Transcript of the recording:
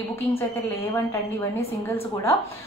Bookings అయితే లేవంటండి, ఇవన్నీ singles కూడా.